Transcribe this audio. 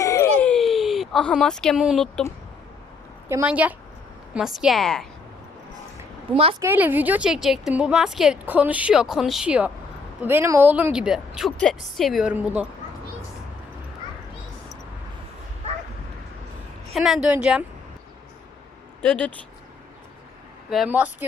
Aha, maskemi unuttum. Yaman gel. Maske. Bu maskeyle video çekecektim. Bu maske konuşuyor, konuşuyor. Bu benim oğlum gibi. Çok seviyorum bunu. Hemen döneceğim. Dödüt. Ve maske.